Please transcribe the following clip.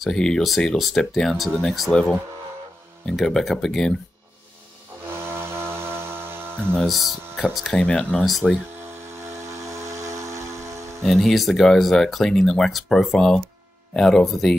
So here you'll see it'll step down to the next level and go back up again. And those cuts came out nicely. And here's the guys cleaning the wax profile out of the